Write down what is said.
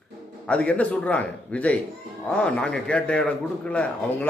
அதுக்கு என்ன சொல்கிறாங்க விஜய்? நாங்கள் கேட்ட இடம் கொடுக்கல, அவங்கள.